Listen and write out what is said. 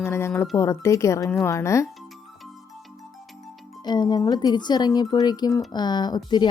അങ്ങനെ ഞങ്ങൾ പുറത്തേക്ക് ഇറങ്ങുവാണ്. ഞങ്ങൾ തിരിച്ചിറങ്ങിയപ്പോഴേക്കും ഒത്തിരി.